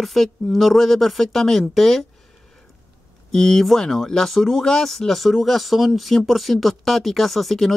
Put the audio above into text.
no ruede perfectamente. Y bueno, las orugas son 100% estáticas, así que no